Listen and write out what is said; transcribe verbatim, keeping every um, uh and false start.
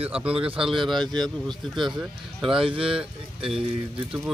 আপোনালোকে চালে ৰাইজ ইয়াত উপস্থিত আছে। ৰাইজে এই যিটো।